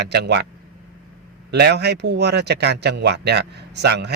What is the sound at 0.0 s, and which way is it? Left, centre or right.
Speech, right.